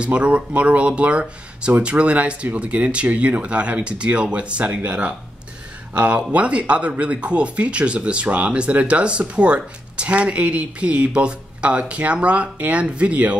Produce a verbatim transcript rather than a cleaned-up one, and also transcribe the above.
Motor- Motorola Blur, so it's really nice to be able to get into your unit without having to deal with setting that up. Uh, one of the other really cool features of this ROM is that it does support ten eighty p, both uh, camera and video.